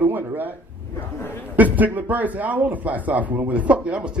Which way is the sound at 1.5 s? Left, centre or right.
Right.